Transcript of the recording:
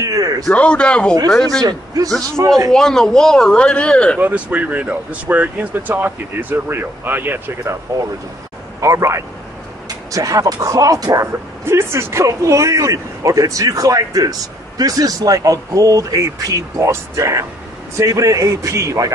Years. Go Devil, baby. This is what won the war right here. Well, this is where you really know. This is where Ian's been talking. Is it real? Yeah, check it out. All original. All right. To have a copper, this is completely... Okay, so you collect this. This is like a gold AP bust down. It's even an AP. Like,